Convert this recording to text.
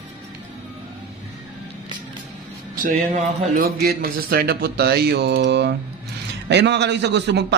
So ayan mga kalugit, magsa-start na po tayo. Ayan mga kalugit, sa gusto magpa